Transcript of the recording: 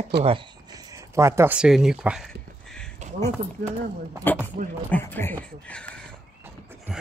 Pour un torse nu, quoi. Non, ça me fait rien, moi. Moi, j'aurais pas comme ça.